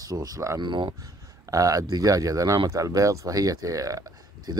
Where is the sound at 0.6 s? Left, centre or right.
Right.